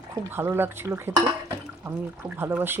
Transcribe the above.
খুব ভালো লাগছিল খেতে, আমি খুব ভালোবাসি।